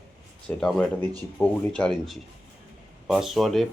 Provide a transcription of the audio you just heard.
সেটা আমরা এটা দিচ্ছি 3.75 ইঞ্চি। পাসওয়ার্ডে।